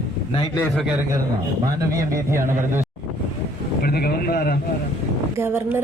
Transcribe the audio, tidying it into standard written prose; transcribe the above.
Night ലൈഫൊക്കെ അരങ്ങേറുന്ന Manaveeyam വീഥിയാണ് വലതു. ഇപ്പോഴത്തെ governor ആരാ? ഗവർണർ.